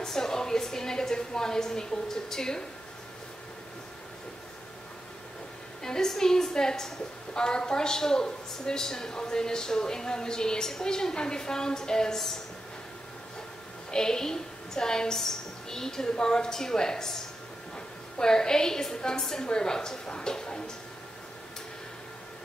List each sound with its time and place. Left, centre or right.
0.0 s a woman's voice: centre
5.8 s a woman's voice: centre
13.9 s a woman's voice: centre